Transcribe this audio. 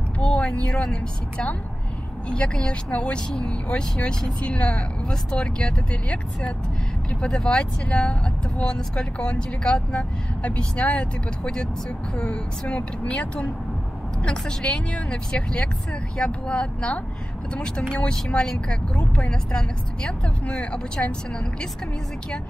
По нейронным сетям. И я, конечно, очень-очень-очень сильно в восторге от этой лекции, от преподавателя, от того, насколько он деликатно объясняет и подходит к своему предмету. Но, к сожалению, на всех лекциях я была одна, потому что у меня очень маленькая группа иностранных студентов, мы обучаемся на английском языке.